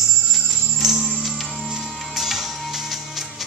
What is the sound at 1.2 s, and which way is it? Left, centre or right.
Music, centre.